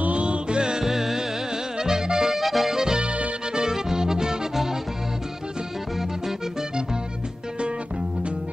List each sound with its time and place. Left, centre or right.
0.0 s music: right
0.8 s music: centre
2.4 s music: centre
2.7 s music: right
3.0 s music: right
3.6 s music: right